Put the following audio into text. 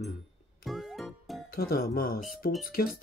うん。ただまあ、スポーツキャス